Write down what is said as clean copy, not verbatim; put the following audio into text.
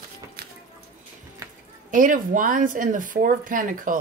Eight of Wands and the Four of Pentacles.